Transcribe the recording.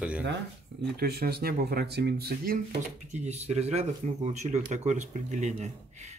Да? И то есть у нас не было фракции минус 1. После 50 разрядов мы получили вот такое распределение.